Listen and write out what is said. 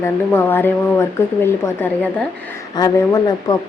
నన్ను మా వారేమో వర్క్కి వెళ్ళిపోతారు కదా, ఆమెమో నా పప్పు.